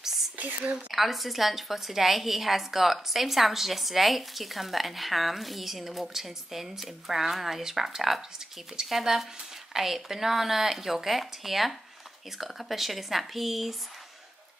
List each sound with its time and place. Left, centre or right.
0.4 s a woman's voice: right
0.9 s a woman's voice: centre